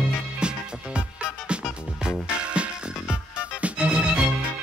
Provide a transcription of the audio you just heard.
(no speech)